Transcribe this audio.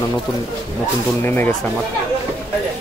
নতুন নতুন দোল নেমে গেছে আমার।